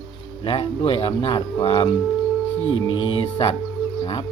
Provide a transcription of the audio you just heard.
และด้วยอำนาจความที่มีสัตว์หา